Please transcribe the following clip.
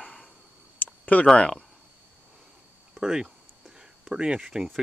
To the ground. Pretty interesting.